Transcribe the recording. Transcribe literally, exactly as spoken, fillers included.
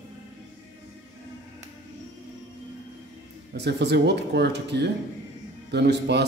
Aí você vai fazer outro corte aqui, dando espaço.